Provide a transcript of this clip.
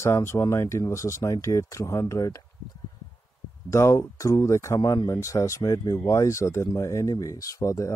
Psalms 119 verses 98 through 100. Thou through thy commandments hast made me wiser than my enemies, for they